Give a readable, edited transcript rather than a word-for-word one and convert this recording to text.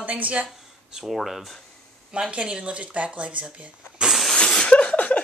Things yet? Sort of. Mine can't even lift its back legs up yet.